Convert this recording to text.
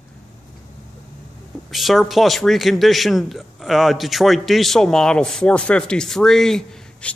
Surplus reconditioned Detroit Diesel model 453.